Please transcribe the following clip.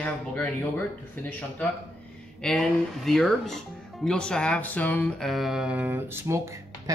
Have Bulgarian yogurt to finish on top. And the herbs, we also have some smoked.